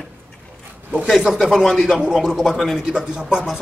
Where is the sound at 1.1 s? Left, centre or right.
Centre.